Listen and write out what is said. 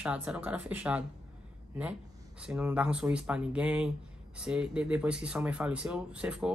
Você era um cara fechado, né? Você não dava um sorriso pra ninguém. Você, depois que sua mãe faleceu, você ficou.